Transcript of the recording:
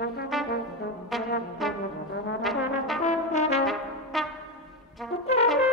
(no speech)